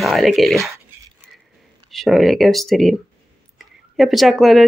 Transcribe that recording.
Hale geliyor. Şöyle göstereyim. Yapacakları.